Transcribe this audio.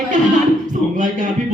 สองรายการพี่